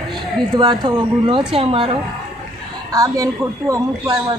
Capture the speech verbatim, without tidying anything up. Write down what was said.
વિધવા થવો ગુનો છે અમારો? આ બેન ખોટું અમુક વાર.